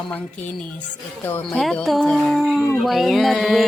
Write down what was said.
Pamangkinis. Ito, my Eto, daughter. while Ayan.